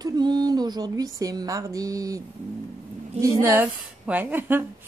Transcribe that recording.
Tout le monde, aujourd'hui c'est mardi 19, ouais.